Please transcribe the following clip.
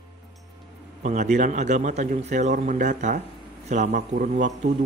Pengadilan Agama Tanjung Selor mendata selama kurun waktu